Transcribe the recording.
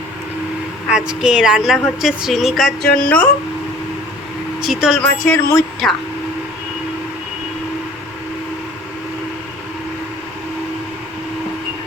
আজকে রান্না হচ্ছে শ্রীনিকার জন্য চিতল মাছের মুইঠা।